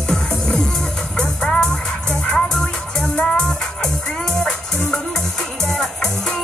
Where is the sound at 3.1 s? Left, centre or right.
Centre.